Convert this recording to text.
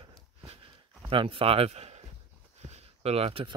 Around 5, a little after 5.